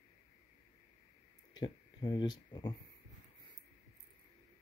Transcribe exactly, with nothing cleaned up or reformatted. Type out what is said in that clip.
Can, can I just... Oh.